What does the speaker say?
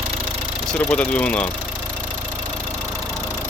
Ось робота двигуна.